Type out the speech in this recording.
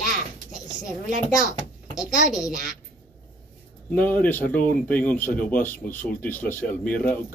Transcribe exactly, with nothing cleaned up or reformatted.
Si Rolando, ikaw di na. Naari sa doon paingon sa gawas magsulti sila si Almira ug.